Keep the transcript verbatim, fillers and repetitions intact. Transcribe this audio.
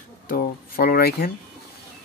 তো ফলো রাখেন।